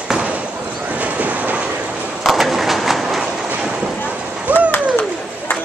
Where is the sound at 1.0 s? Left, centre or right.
Right.